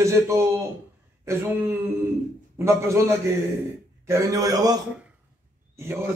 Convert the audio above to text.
Esto es una persona que ha venido de abajo y ahora.